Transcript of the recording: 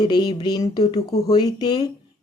এই বৃন্তটুকু হইতে।